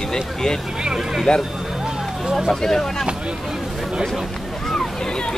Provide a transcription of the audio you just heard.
En ESPN, el Pilar va a ser. En ESPN.